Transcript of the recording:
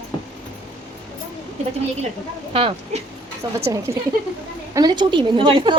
ते बच्चे में एक ही लड़की. हाँ, सब बच्चे में एक ही. आणि म्हणजे छोटी मेन म्हणजे.